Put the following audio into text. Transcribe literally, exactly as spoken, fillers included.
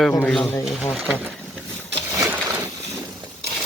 Треба його.